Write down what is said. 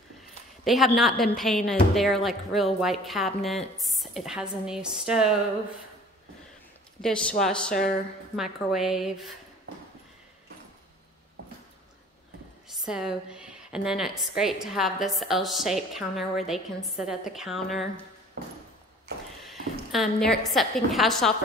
They have not been painted. They're like real white cabinets. It has a new stove, dishwasher, microwave. So, and then it's great to have this L-shaped counter where they can sit at the counter. They're accepting cash offers.